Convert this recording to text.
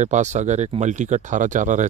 पास अगर एक multi cut हरा चारा रहता।